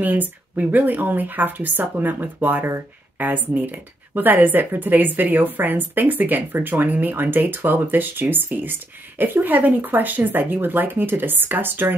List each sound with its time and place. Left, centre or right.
0.0 s speech: right